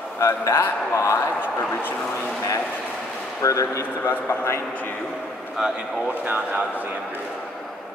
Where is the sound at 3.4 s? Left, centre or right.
Left.